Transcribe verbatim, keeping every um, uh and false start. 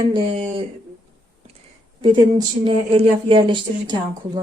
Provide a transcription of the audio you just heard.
E, bedenin içine elyaf yerleştirirken kullanıyorum.